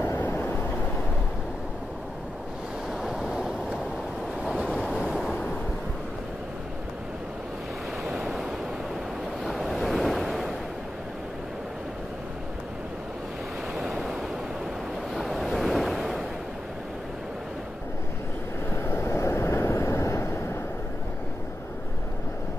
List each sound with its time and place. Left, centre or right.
2.9 s waves: centre
4.7 s waves: centre
8.0 s waves: centre
13.7 s waves: centre
15.1 s waves: centre
18.7 s waves: left